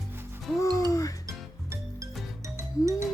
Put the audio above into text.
โอ้ย